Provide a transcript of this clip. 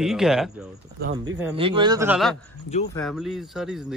ठीक है, हम भी फैमिली। एक वजह से दिखा जो फैमिली सारी जिंदगी।